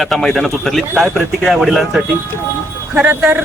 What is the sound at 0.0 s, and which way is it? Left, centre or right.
A man's voice, centre.